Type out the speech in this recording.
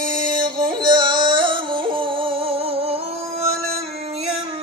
غلام.